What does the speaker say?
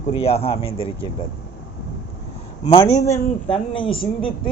குறியாக அமைந்திருக்கின்றது. மனிதன் தன்னை சிந்தித்து.